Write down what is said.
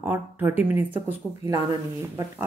और 30 मिनट्स तक उसको हिलाना नहीं है। बट।